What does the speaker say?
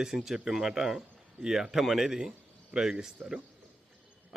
ఉద్దేశించి చెప్పే మాట ఈ అఠం అనేది ప్రయోగిస్తారు.